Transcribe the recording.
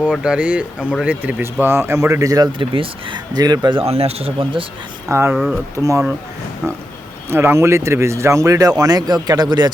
Embroidery three piece বা embroidery digital three piece, যেগুলোর price only 850। আর তোমার রাঙ্গুলি থ্রি পিস, রাঙ্গুলিটা অনেক ক্যাটাগরি আছে।